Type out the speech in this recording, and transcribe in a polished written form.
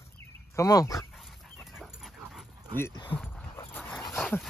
Come on. Yeah.